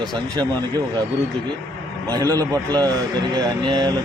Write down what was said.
సంక్షేమానికి, ఒక అభివృద్ధికి, మహిళల పట్ల జరిగే అన్యాయాలు.